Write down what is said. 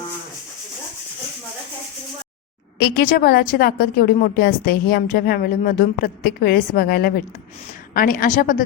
एकीच्या बळाची ताकद केवढी मोठी असते हे आमच्या फॅमिलीमधून प्रत्येक वेळेस बघायला भेटतं. आणि अशा पद्धती.